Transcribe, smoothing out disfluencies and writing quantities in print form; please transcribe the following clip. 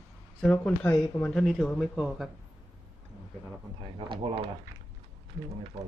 สำหรับคนไทยประมาณเท่านี้ถือว่าไม่พอครับ เป็นสำหรับคนไทยแล้วของพวกเราล่ะก็ไม่พอ